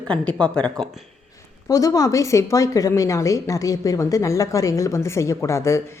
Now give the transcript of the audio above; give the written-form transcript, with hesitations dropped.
கண்டிப்பாக பிறக்கும். பொதுவாகவே செவ்வாய்க்கிழமைனாலே நிறைய பேர் வந்து நல்ல காரியங்கள் வந்து செய்யக்கூடாது.